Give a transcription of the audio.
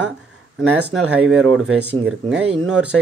National highway road facing இருக்குங்க. இன்னொரு side.